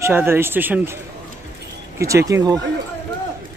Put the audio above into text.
शायद रजिस्ट्रेशन की चेकिंग हो।